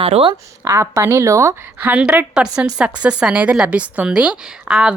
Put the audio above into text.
ఆ పనిలో 100% సక్సెస్ అనేది లభిస్తుంది. ఆ.